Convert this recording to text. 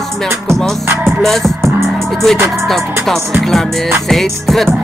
Merken was. Plus, ik weet dat het dat reclame is. Ze heet Trut.